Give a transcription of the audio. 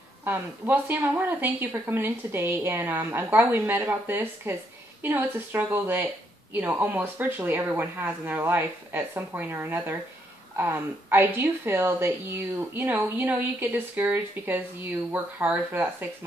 Well, Sam, I want to thank you for coming in today, and I'm glad we met about this because, you know, it's a struggle that, you know, almost virtually everyone has in their life at some point or another. I do feel that you get discouraged because you work hard for that 6